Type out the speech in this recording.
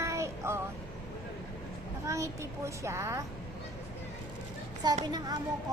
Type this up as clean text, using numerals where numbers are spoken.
Oh. Nakangiti po siya. Sabi ng amo ko,